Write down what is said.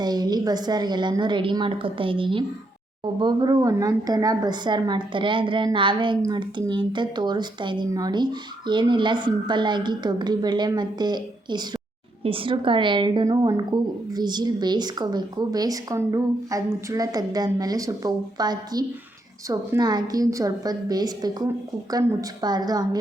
ಹೇಳಿ ಬಸ್ಸಾರಿಗೆಲ್ಲನೂ ರೆಡಿ ಮಾಡ್ಕೊತಾ ಇದ್ದೀನಿ. ಒಬ್ಬೊಬ್ಬರು ಒಂದೊಂದು ಥರ ಬಸ್ಸಾರು ಮಾಡ್ತಾರೆ, ಆದರೆ ನಾವೇ ಹೆಂಗೆ ಮಾಡ್ತೀನಿ ಅಂತ ತೋರಿಸ್ತಾ ಇದ್ದೀನಿ ನೋಡಿ. ಏನಿಲ್ಲ, ಸಿಂಪಲ್ಲಾಗಿ ತೊಗರಿಬೇಳೆ ಮತ್ತು ಹೆಸ್ರು ಕಾಳು ಎರಡೂ ಒಂದು ವಿಜಿಲ್ ಬೇಯಿಸ್ಕೋಬೇಕು. ಬೇಯಿಸ್ಕೊಂಡು ಅದು ಮುಚ್ಚಳ ತೆಗ್ದಾದ್ಮೇಲೆ ಸ್ವಲ್ಪ ಉಪ್ಪಾಕಿ, ಸೊಪ್ಪನ್ನ ಹಾಕಿ ಒಂದು ಸ್ವಲ್ಪ ಹೊತ್ತು ಬೇಯಿಸ್ಬೇಕು. ಕುಕ್ಕರ್ ಮುಚ್ಚಬಾರ್ದು, ಹಾಗೆ.